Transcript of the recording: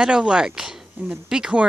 Meadowlark in the Bighorn.